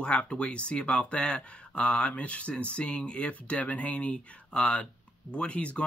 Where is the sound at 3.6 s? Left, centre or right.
Left.